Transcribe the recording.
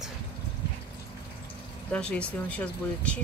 Даже если он сейчас будет чистый.